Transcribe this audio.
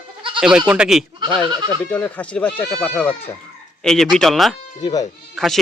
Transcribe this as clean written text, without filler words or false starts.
এ ভাই, কোনটা কি? ভাই, একটা বিটলের খাসির বাচ্চা, একটা পাঠার বাচ্চা। এই যে বিটল না? জি ভাই। খাসি।